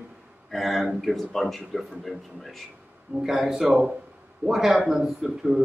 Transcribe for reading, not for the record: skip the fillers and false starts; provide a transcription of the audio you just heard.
and gives a bunch of different information. Okay, so what happens to